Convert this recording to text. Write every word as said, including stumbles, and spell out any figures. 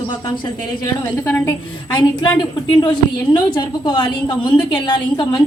శుభాకాంక్షలు తెలియజేయడం. ఎందుకనంటే ఆయన ఇట్లాంటి పుట్టినరోజులు ఎన్నో జరుపుకోవాలి, ఇంకా ముందుకెళ్ళాలి, ఇంకా మంచి.